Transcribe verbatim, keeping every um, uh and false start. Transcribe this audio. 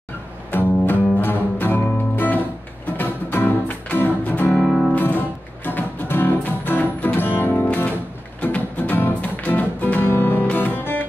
(no speech)